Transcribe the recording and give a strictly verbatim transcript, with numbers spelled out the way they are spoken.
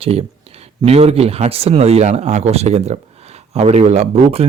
ചെയ്യും. ന്യൂയോർക്കിൽ ഹഡ്സൺ നദിയിലാണ് ആഘോഷ കേന്ദ്രം. അവിടെയുള്ള ബ്രൂക്ലിൻ.